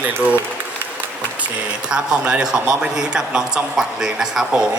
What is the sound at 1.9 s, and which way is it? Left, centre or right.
A man's voice, centre.